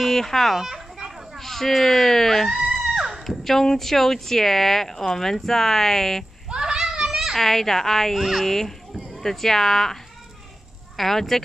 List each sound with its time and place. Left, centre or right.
0.0 s a child's voice: centre
0.6 s children playing: centre
1.4 s speech: centre
2.5 s a sound: centre
3.3 s speech: centre
6.5 s children playing: centre
7.3 s speech: centre
8.2 s a child's voice: centre
8.5 s speech: centre
11.0 s speech: centre